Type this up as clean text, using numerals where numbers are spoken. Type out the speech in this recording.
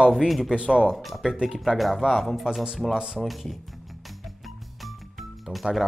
O vídeo, pessoal, ó, apertei aqui para gravar, vamos fazer uma simulação aqui. Então tá gravando.